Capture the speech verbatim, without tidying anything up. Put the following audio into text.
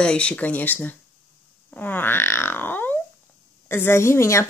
Конечно. Зови меня.